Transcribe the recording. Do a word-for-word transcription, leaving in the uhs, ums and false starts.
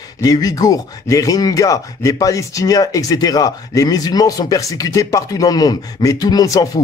Les Ouïghours, les Rohingyas, les Palestiniens, et cetera. Les musulmans sont persécutés partout dans le monde, mais tout le monde s'en fout.